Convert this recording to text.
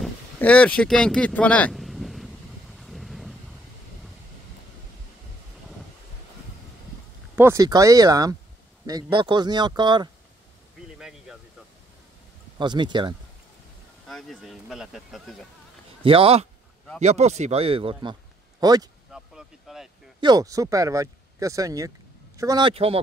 Őrsikénk itt van-e? Poszika élám, még bakozni akar. Vili megigazított. Az mit jelent? Hát izé, beletette a tüzet. Ja? Ja, posziba ő volt ma. Hogy? Rappolok itt a lejtő. Jó, szuper vagy. Köszönjük. Csak a nagy homok.